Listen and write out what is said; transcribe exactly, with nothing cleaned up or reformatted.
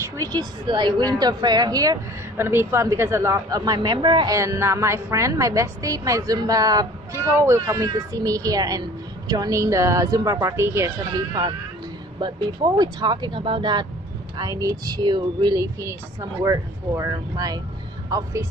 Which is like winter fair here. Gonna be fun because a lot of my member and uh, my friend, my bestie, my Zumba people will come in to see me here and joining the Zumba party here. It's gonna be fun. But before we talking about that, I need to really finish some work for my office.